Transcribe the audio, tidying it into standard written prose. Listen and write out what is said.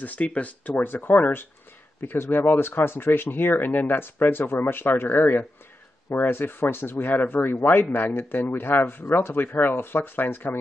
The steepest towards the corners, because we have all this concentration here and then that spreads over a much larger area. Whereas if, for instance, we had a very wide magnet, then we'd have relatively parallel flux lines coming